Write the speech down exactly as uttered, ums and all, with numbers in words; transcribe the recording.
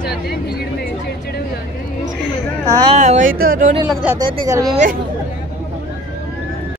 जाते हैं भीड़ में, चिड़चिड़े हो जाते हैं, ये इसको मजा आ रहा है। हाँ वही तो, रोने लग जाते हैं इतनी गर्मी में।